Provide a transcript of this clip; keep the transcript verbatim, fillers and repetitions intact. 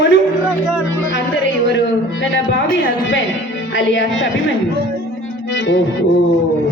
ಅಂದರೆ ಇವರು ನನ್ನ ಭಾವಿ ಹಸ್ಬೆಂಡ್ ಅಲಿಯಾಸ್ ಅಭಿಮನ್ಯು. ಓಹೋ.